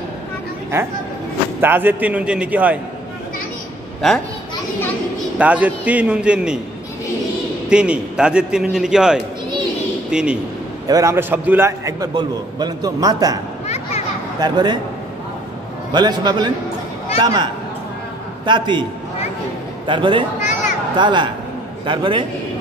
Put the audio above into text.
হ্যাঁ, তাজের তিন নুন জেন্নি কি হয়? হ্যাঁ, তাজের তিন নুন জেন্নি তিনি, তাজের তিন নুন জেন্নি কি হয়? তিনি। এবার আমরা শব্দগুলা একবার বলবো, বলেন তো মাতা, তারপরে বলেন সবাই বলেন তামা, তাতি, তারপরে তালা, তারপরে।